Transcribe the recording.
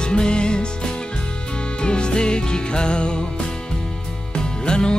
Mes, los de qui cau, la.